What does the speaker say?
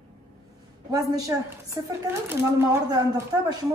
وزنش صفر کردم. حالا ما آرد انداخته به شما.